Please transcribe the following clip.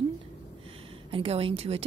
And going to a